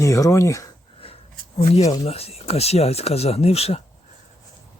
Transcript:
Гроні. Вон є у нас якась ягідка загнивша.